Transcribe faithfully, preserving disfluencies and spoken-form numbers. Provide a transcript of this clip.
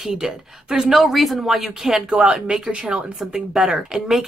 He did. There's no reason why you can't go out and make your channel in something better and make